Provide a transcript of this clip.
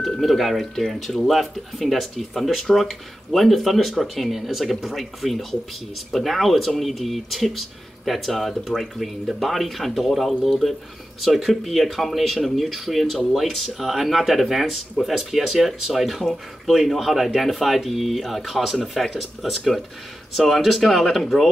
The middle guy right there, and to the left, I think that's the Thunderstruck. When the Thunderstruck came in, it's like a bright green, the whole piece. But now it's only the tips that's the bright green. The body kind of dulled out a little bit. So it could be a combination of nutrients or lights. I'm not that advanced with SPS yet, so I don't really know how to identify the cause and effect as good. So I'm just gonna let them grow.